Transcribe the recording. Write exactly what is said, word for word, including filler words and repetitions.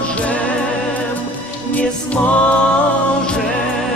Не сможем.